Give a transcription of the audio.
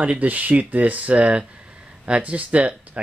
Wanted to shoot this just I